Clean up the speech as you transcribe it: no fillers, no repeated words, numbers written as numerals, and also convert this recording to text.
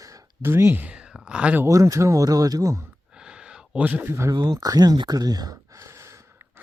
눈이 아주 얼음처럼 얼어가지고 어차피 밟으면 그냥 미끄러져요.